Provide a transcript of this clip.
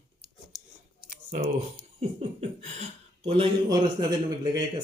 So, kulang yung oras natin na maglagay.